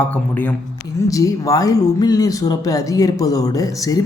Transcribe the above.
பார்க்க முடியும். இஞ்சி வாயில் உமிழ்நீர் சுரப்பை அதிகரிப்பதோடு.